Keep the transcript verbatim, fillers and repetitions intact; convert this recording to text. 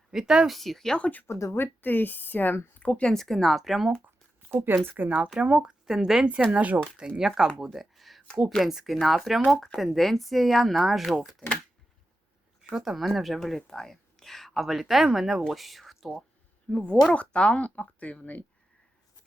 Вітаю всіх! Я хочу подивитись е, Куп'янський напрямок. Куп'янський напрямок, тенденція на жовтень. Яка буде? Куп'янський напрямок, тенденція на жовтень. Що там в мене вже вилітає? А вилітає в мене ось хто. Ну, ворог там активний.